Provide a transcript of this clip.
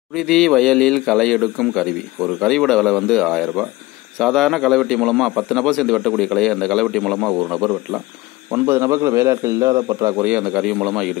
புழுதி வயலில் களை எடுக்கும் கருவி. ஒரு கருவியோட விலை வந்து 1000 ரூபாய். சாதாரண களைவெட்டி மூலமாக 10 நபர் சேர்ந்து வெட்டக்கூடிய களையை அந்த களைவெட்டி மூலமாக ஒரு நபர் வெட்டலாம். 9 நபர்கள் வேலையாட்கள் இல்லாத பற்றாக்குறையை அந்த கருவி மூலமாக ஈடு.